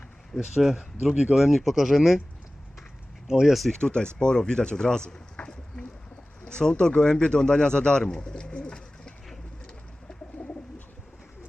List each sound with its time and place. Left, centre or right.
0.3 s speech: centre
3.2 s speech: centre
3.8 s speech: centre
9.6 s bird: centre